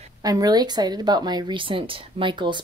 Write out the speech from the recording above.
I'm really excited about my recent Michael's